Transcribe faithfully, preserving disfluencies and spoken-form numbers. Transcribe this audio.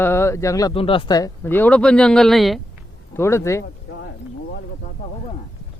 जंगलातून रस्ता आहे, म्हणजे एवढं पण जंगल नाही आहे, थोडंच आहे. मोबाइल बताता होगा ना.